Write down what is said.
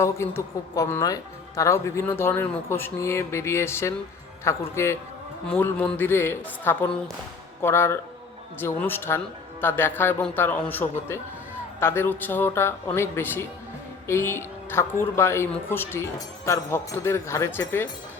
কিন্তু খুব কম নয়, তারাও বিভিন্ন ধরনের মুখোশ নিয়ে বেরিয়ে এসছেন ঠাকুরকে মূল মন্দিরে স্থাপন করার যে অনুষ্ঠান তা দেখা এবং তার অংশ হতে। তাদের উৎসাহটা অনেক বেশি। এই ঠাকুর বা এই মুখোশটি তার ভক্তদের ঘাড়ে চেপে।